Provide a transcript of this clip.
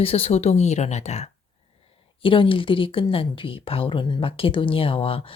에서 소동이 일어나다. 이런 일들이 끝난 뒤 바오로는 마케도니아와